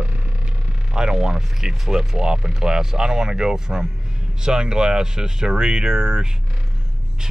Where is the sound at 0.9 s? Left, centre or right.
Centre.